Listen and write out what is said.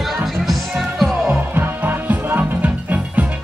Circle.